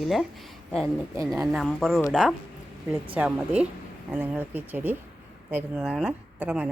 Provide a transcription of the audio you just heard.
ഞാൻ നമ്പറും ഇടാം, വിളിച്ചാൽ മതി. ഞാൻ നിങ്ങൾക്ക് ഈ ചെടി തരുന്നതാണ്. ഇത്ര.